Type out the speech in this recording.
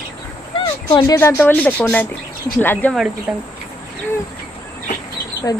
ଖଣ୍ଡିଆ ଦାନ୍ତ ବୋଲି ଦେଖାଉନାହାନ୍ତି, ଲାଜ ମାଡ଼ୁଛି ତାଙ୍କୁ। ତ।